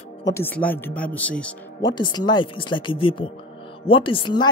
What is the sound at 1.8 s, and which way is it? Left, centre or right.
Speech, centre.